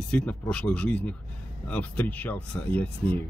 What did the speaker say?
Действительно, в прошлых жизнях встречался я с ней.